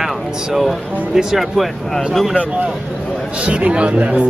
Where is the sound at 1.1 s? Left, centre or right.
Centre.